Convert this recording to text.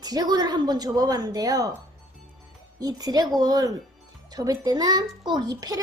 드래곤을 한번 접어봤는데요. 이 드래곤 접을 때는 꼭 이 패를